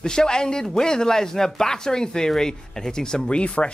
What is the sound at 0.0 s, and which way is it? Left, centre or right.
Speech, left.